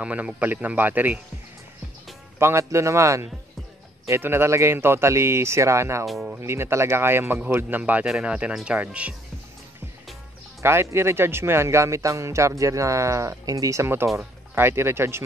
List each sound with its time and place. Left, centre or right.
0.0 s speech: centre
2.3 s speech: right; by 9.1 s centre
10.6 s speech: right